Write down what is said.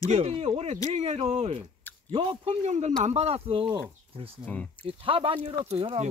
근데 올해 냉해를 요 품종들만 안 받았어. 그랬어요. 다 많이 열었어.